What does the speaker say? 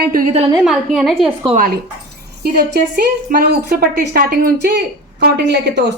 2 గీతలు అనేది మార్కింగ్ అనేది చేసుకోవాలి. ఇది వచ్చేసి మనం ఉక్సులు పట్టి స్టార్టింగ్ నుంచి కౌంటింగ్ లెక్కతో.